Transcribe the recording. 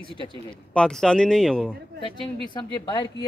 Touching है। पाकिस्तानी नहीं है वो? टचिंग भी समझे बाहर की।